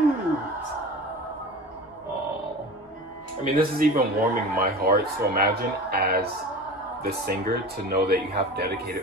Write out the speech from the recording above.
Oh. I mean, this is even warming my heart, so imagine as the singer to know that you have dedicated